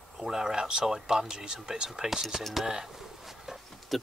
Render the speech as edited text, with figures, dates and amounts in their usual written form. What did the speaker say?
All our outside bungees and bits and pieces in there. The